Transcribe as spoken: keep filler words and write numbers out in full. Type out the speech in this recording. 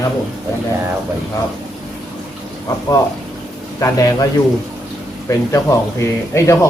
ครับผม สวัสดีครับสวัสดี ครับ ครับก็ อาจารย์แดงก็อยู่ เป็นเจ้าของเพลงเอ้ยเจ้าของ